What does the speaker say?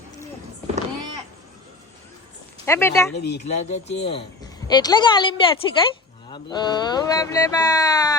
હે બેટા? એને બીક લાગે છે. એટલે ગાલી બેઠી કઈ? હા. ઓ બાબલે બા.